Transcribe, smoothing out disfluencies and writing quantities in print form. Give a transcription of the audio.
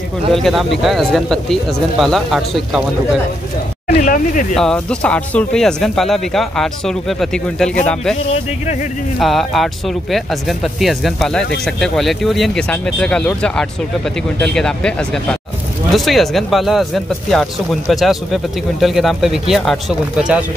Quintal के दाम बिका है असगन पत्ती असगन पाला 851 रुपये। दोस्तों 800 रुपये असगन पाला बिका, 800 रुपये प्रति क्विंटल के दाम पे। 800 रुपये असगन पत्ती असगन पाला है, देख सकते हैं क्वालिटी। और ये किसान मित्र का लोड जो 800 रुपये प्रति क्विंटल के दाम पे असगन पाला। दोस्तों ये असगन पाला असगन पत्ती 849 रुपये प्रति क्विंटल के दाम पे बिकी है, 849।